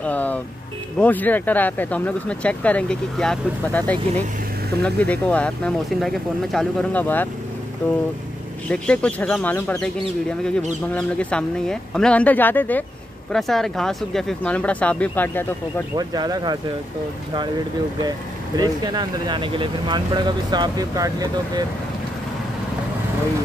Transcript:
Ghost detector app है, तो हम लोग उसमें चेक करेंगे कि क्या कुछ बताता है कि नहीं। तुम लोग भी देखो वो ऐप, मैं मोहसिन भाई के फ़ोन में चालू करूँगा वो ऐप, तो देखते कुछ ऐसा मालूम पड़ता है कि नहीं वीडियो में, क्योंकि भूत बंगला हम लोग के सामने ही है। हम लोग अंदर जाते थे, पूरा सारा घास उग गया, फिर मालूम पड़ा सांप भी काट लिया तो फोकट। बहुत ज़्यादा घास है तो झाड़ वीड़ भी उग गए, रिस्क है ना अंदर जाने के लिए, फिर मालूम पड़ा कभी सांप भी काट ले तो फिर। वही।